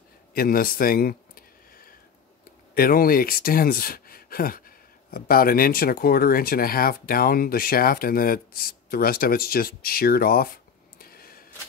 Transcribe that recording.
in this thing, it only extends about an inch and a quarter, inch and a half down the shaft, and then the rest of it's just sheared off.